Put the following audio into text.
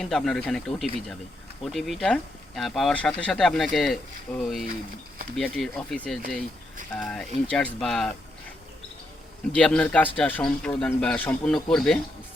কিন্তু আপনার ওখানে একটা ওটিপি যাবে। ওটিপিটা পাওয়ার সাথে সাথে আপনাকে ওই বিআরটির অফিসের যেই ইনচার্জ বা যে আপনার কাজটা সম্প্রদান বা সম্পূর্ণ করবে,